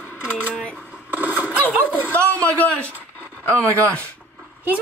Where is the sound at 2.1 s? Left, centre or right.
Left.